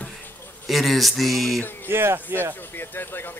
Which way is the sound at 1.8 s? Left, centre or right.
Right.